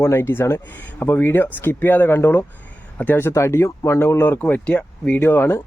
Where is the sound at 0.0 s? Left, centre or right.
Left.